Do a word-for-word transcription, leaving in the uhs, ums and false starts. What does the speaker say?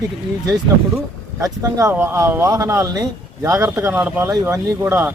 ఈ చేసినప్పుడు ఖచ్చితంగా ఆ వాహనాలని జాగ్రత్తగా నడపాలి. ఇవన్నీ కూడా.